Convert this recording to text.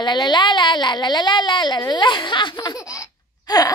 La la la la la la la la la la la.